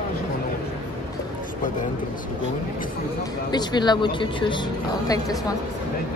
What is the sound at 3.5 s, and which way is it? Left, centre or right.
Speech, centre.